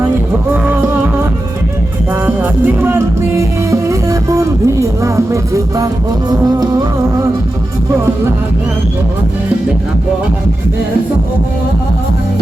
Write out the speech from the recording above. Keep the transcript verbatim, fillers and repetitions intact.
พ้น แต่ในวันนี้ บุญพี่ลาไม่ถึงบางคน ขอลางานก่อนแม่ก่อนแม่สอน